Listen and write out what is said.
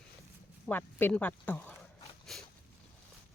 หวัดเป็นหวัดต่อ